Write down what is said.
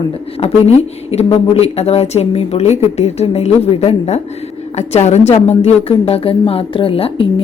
അപ്പോൾ ഇനി ഇരുമ്പമ്പുളി അഥവാ ചെമ്മീൻ പുളി കിട്ടിയിട്ടുണ്ടെങ്കിൽ വിടണ്ട. അച്ചാറും ചമ്മന്തിയൊക്കെ ഉണ്ടാക്കാൻ മാത്രമല്ല, ഇങ്ങനെ.